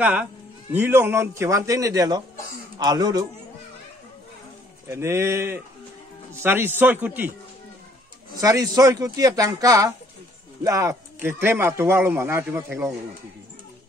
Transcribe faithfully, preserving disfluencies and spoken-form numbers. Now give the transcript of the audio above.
Nilong non chewan te ne delo alu do ene sari soy kuti sari soy kuti tangka la ke claim atuwalo mana cuma thenglong.